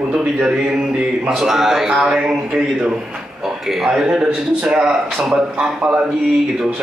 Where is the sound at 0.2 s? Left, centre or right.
Right.